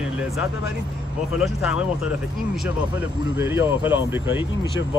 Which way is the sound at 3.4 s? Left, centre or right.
Centre.